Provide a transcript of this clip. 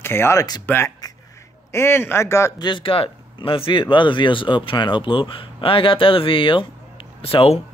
Chaotix back, and I just got my other videos up trying to upload. I got the other video, so.